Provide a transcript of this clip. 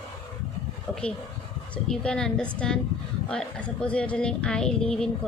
Okay, so you can understand. Or suppose you are telling I live in.